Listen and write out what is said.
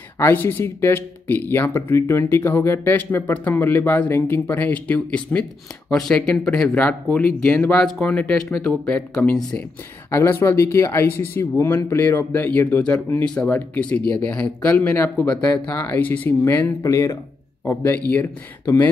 ICC test की यहाँ पर T20 का हो गया। टेस्ट में प्रथम बल्लेबाज रैंकिंग पर है स्टीव स्मिथ और सेकंड पर है विराट कोहली। गेंदबाज कौन है टेस्ट में? तो वो पैट कमिंस है। अगला सवाल देखिए, ICC woman player of the year 2019 award किसे दिया गया है? कल मैंने आपको बताया था ICC man player of the year, तो मैन।